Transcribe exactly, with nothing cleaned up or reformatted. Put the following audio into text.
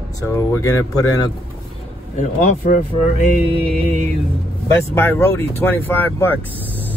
So we're gonna put in a an offer for a Best Buy Roadie, twenty-five bucks.